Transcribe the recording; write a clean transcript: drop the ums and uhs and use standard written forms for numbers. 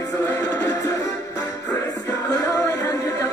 Call 0800.